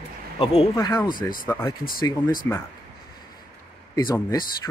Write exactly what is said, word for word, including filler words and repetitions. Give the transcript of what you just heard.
Of all the houses that I can see on this map, is on this street.